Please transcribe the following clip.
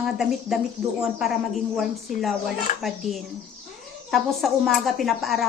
Damit-damit doon para maging warm sila, wala pa din. Tapos sa umaga, pinapaaraw.